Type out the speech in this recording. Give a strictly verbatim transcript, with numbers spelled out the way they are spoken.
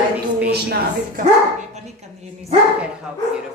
Je tužna, vidi kako je lijepa, nikad nije nisam. Look at how beautiful.